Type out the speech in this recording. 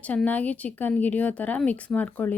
ಚೆನ್ನಾಗಿ ಚಿಕನ್ ಹಿಡಿಯೋ ಥರ ಮಿಕ್ಸ್ ಮಾಡ್ಕೊಳ್ಳಿ.